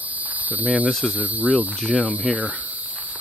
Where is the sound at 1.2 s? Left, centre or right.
Right.